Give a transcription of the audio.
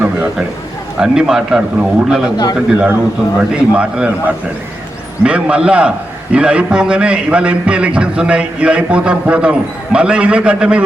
మేము అక్కడే అన్ని మాట్లాడుతున్నాం. ఊర్లలో పోతుంటే ఇది అడుగుతున్నాం అంటే ఈ మాటలను మాట్లాడే మేము మళ్ళా ఇది అయిపోగానే ఇవాళ ఎంపీ ఎలక్షన్స్ ఉన్నాయి, ఇది అయిపోతాం పోతాం, మళ్ళీ ఇదే గడ్డ మీద.